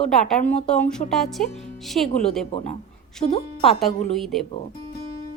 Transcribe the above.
ডাঁটার মতো অংশটা আছে সেগুলো দেব না, শুধু পাতাগুলোই দেব।